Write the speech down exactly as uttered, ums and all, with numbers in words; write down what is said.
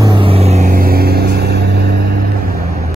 (no speech)